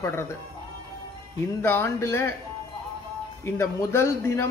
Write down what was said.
படுறது. இந்த ஆண்டில் இந்த முதல் தினம்.